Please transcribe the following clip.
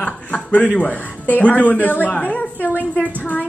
But anyway, we're doing this live. They are filling their time.